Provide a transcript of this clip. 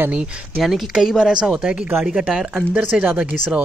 या नहीं। यानी कि कई बार ऐसा होता है कि गाड़ी का टायर अंदर से ज़्यादा घिस रहा